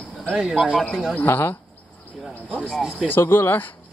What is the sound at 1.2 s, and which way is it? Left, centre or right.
Speech, left.